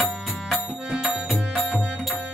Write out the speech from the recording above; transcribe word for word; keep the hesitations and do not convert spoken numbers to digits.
(no speech)